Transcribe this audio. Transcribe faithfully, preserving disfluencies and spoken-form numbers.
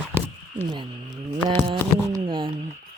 난, 난, 난.